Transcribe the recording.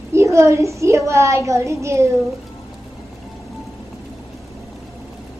You go to see what I go to do.